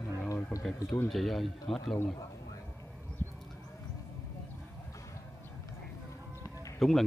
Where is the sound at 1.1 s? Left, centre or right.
Centre.